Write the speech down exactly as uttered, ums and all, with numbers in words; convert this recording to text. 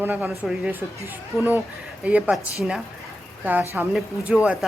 না, কারণ শরীরে সত্যি কোনো ইয়ে পাচ্ছি না। তা সামনে পুজো আর।